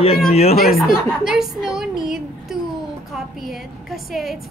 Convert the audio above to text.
Yun yun. There's no need to copy it kasi it's